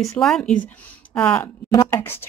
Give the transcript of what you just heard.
This line is not extra.